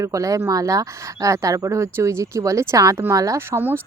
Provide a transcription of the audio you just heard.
গলায় মালা, তারপরে হচ্ছে ওই যে কী বলে চাঁদ মালা, সমস্ত।